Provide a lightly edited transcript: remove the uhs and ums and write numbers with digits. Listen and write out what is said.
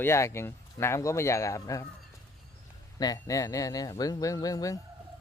ยากอย่างน้ำก็ไม่อยากอาบนะครับ แน่แน่แน่แน่เบิ้งเบิ้งเบิ้งเบิ้ง